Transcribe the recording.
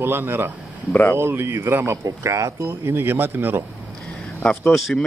Πολλά νερά. Μπράβο. Όλη η Δράμα από κάτω είναι γεμάτη νερό. Αυτό σημαίνει.